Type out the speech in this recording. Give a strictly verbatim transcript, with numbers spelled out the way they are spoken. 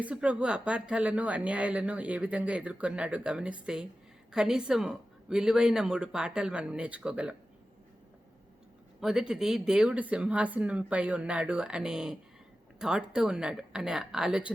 యేసుప్రభు అపార్థాలను, అన్యాయాలను ఏ విధంగా ఎదుర్కొన్నాడో గమనిస్తే కనీసము విలువైన మూడు పాఠాలు మనం నేర్చుకోగలం. మొదటిది, దేవుడు సింహాసనంపై ఉన్నాడు అనే థాట్తో ఉన్నాడు అనే ఆలోచన.